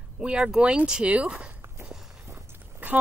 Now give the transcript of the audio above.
We are going to